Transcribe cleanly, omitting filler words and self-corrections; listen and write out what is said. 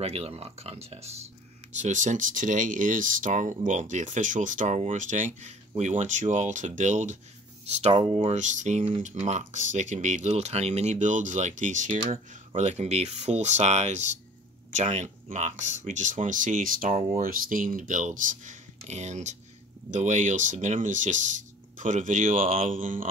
Regular MOC contests. So since today is the official Star Wars Day, we want you all to build Star Wars themed MOCs. They can be little tiny mini builds like these here, or they can be full-size giant MOCs. We just want to see Star Wars themed builds, and the way you'll submit them is just put a video of them.